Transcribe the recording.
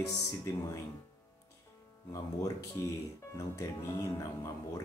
Esse de mãe, um amor que não termina, um amor.